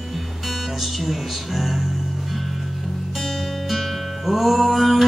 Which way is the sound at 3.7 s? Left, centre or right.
Centre.